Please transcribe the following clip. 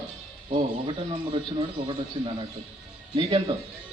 ఓ ఒకటో నంబర్ వచ్చిన వాడికి ఒకటి వచ్చింది అన్నట్టు. నీకెంత?